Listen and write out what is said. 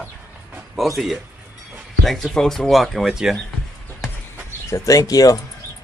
Both of you. Thanks to folks for walking with you. So thank you.